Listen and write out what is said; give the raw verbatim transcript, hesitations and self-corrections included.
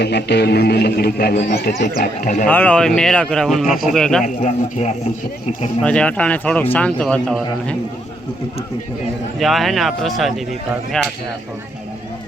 માટે લીલી લંગડી ગાયો માટે કંઈક આપતા જાઓ. હાલો, હવે મેરા ગ્રાઉન્ડમાં પૂગેગા. આપવાનું છે આપણી શક્તિ પ્રમાણે. હજી અટાણે થોડુંક શાંત વાતાવરણ છે. જે આ હે ને, આ પ્રસાદી વિભાગ છે આખે આખો.